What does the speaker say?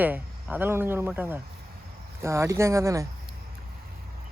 அதெல்லாம் ஒன்றும் சொல்ல மாட்டாங்க. அடித்தாங்க தானே.